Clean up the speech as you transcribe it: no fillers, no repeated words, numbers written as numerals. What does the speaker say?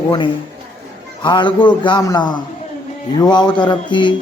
લોકોને હાડગુડ ગામના યુવાઓ તરફથી.